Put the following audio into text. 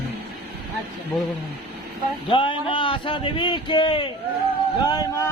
জয় মা আশা দেবী কে জয় মা।